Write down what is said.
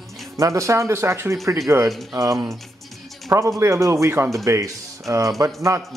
Now the sound is actually pretty good. Probably a little weak on the bass, but not